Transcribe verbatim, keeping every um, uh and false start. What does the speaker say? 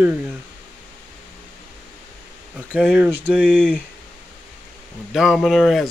Okay, here's the odometer as